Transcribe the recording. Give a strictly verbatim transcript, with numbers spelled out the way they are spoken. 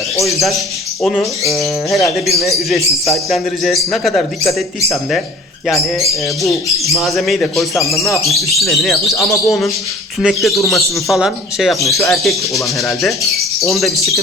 O yüzden onu e, herhalde birine ücretsiz sahiplendireceğiz. Ne kadar dikkat ettiysem de yani e, bu malzemeyi de koysam da ne yapmış, üstüne mi ne yapmış, ama bu onun tünekte durmasını falan şey yapmıyor. Şu erkek olan herhalde. Onda bir sıkıntı.